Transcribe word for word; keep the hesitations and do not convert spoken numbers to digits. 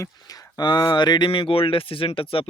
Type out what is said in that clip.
Redmi gold season टचचा.